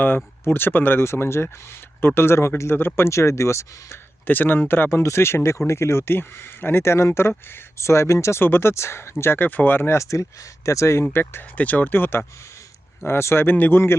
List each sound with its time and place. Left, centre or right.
0.4 s speech: left
1.0 s speech: left
4.3 s speech: left
8.4 s speech: left
10.0 s speech: left
11.0 s speech: left
11.5 s speech: left